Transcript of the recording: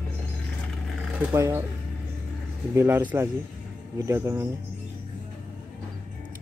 Supaya lebih laris lagi dagangannya.